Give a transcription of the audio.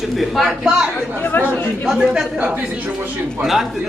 Паркинг. 25 А тысячу машин.